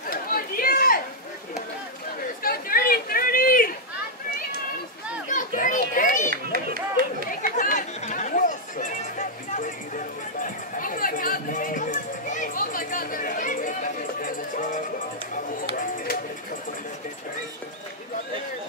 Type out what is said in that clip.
Yeah! Let's go dirty, 30! Let's go dirty, 30! Take your time. Oh my God. Oh my God.